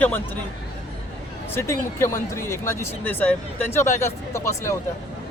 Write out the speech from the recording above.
मुख्यमंत्री, सिटिंग मुख्यमंत्री एकनाथजी शिंदे साहेब, त्यांच्या बॅगा तपासल्या होत्या.